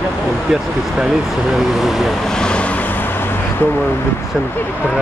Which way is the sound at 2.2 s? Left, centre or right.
Centre.